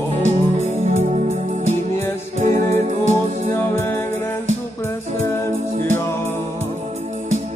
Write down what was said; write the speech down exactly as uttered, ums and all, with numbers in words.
Y mi espíritu se alegra en su presencia.